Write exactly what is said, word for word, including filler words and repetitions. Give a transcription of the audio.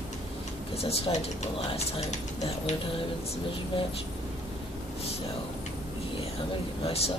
Because that's what I did the last time, that one time in the submission match. So, yeah, I'm gonna get myself.